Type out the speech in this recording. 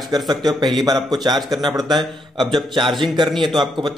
कर सकते हो। पहली बार आपको चार्ज करना पड़ता है। अब जब चार्जिंग करनी है तो आपको पता